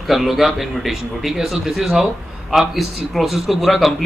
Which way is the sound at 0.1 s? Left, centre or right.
Centre.